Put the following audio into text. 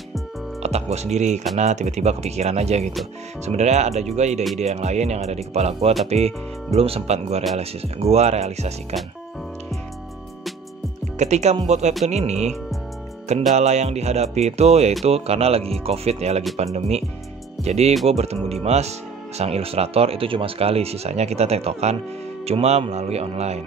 otak gue sendiri karena tiba-tiba kepikiran aja gitu. Sebenarnya ada juga ide-ide yang lain yang ada di kepala gue, tapi belum sempat gue realisasikan. Ketika membuat webtoon ini, kendala yang dihadapi itu yaitu karena lagi COVID ya, lagi pandemi. Jadi gue bertemu Dimas, sang ilustrator, itu cuma sekali, sisanya kita tektokan cuma melalui online.